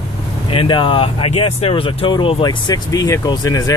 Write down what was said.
And I guess there was a total of like 6 vehicles in his